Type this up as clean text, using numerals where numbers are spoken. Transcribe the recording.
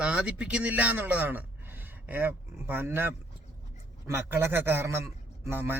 സാധിപ്പിക്കുന്നില്ല എന്നുള്ളതാണ്. പിന്നെ മക്കളൊക്കെ കാരണം.